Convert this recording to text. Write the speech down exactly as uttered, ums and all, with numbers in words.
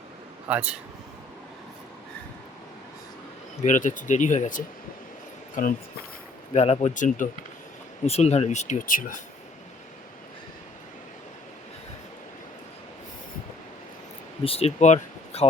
আজ বেরোতে একটু দেরি হয়ে গেছে, কারণ বেলা পর্যন্ত মুষলধারে বৃষ্টি হচ্ছিল। বৃষ্টির পর খাওয়া।